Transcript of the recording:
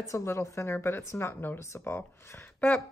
It's a little thinner, but it's not noticeable. But